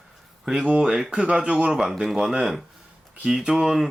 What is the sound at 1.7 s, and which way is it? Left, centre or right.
Speech, centre.